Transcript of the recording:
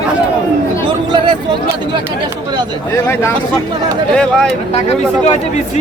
গরুগুলারে চোখগুলা দিবি একটা 150 করে আছে। এ ভাই, দাম, এ ভাই, টাকা বেশি তো আছে বেশি।